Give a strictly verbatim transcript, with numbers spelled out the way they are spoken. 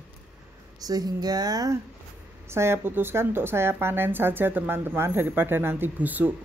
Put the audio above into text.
Sehingga saya putuskan untuk saya panen saja teman-teman, daripada nanti busuk.